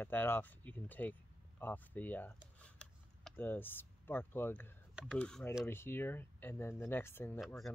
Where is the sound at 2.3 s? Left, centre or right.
Centre.